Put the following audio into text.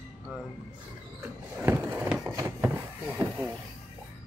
And oh.